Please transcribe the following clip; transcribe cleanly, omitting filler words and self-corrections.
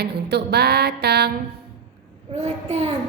Untuk batang. Rotan.